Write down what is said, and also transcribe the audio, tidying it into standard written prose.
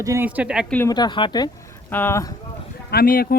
Darjeeling state 1 kilometre হাটে। আমি এখন।